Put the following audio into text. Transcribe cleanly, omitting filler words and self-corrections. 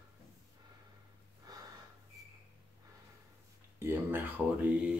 Y es mejor ir.